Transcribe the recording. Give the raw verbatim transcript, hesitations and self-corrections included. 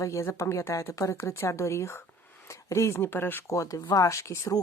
Є, запам'ятайте, перекриття доріг, різні перешкоди, важкість, рух.